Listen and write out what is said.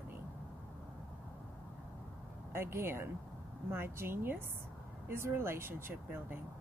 Again, my genius is relationship building.